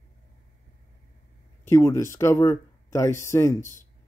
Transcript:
He will discover thy sins.